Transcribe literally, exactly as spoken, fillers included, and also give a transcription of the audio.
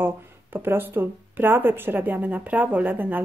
Po prostu prawe przerabiamy na prawo, lewe na